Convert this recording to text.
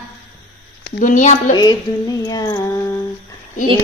दुनिया आपलं. ए दुनिया.